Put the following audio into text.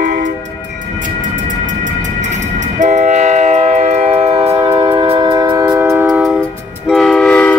(no speech)